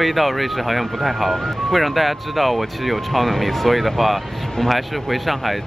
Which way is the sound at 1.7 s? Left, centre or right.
Centre.